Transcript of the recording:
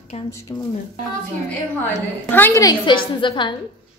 Gelmiş ki bunu. Ne yapayım, ev hali. Hangi renk seçtiniz efendim?